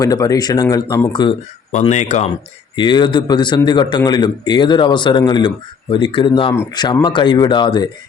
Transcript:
പരീക്ഷണങ്ങൾ നമുക്ക് വന്നേക്കാം. ഏത് പ്രതിസന്ധി ഘട്ടങ്ങളിലും ഏതൊരവസരങ്ങളിലും ഒരിക്കലും നാം ക്ഷമ കൈവിടാതെ.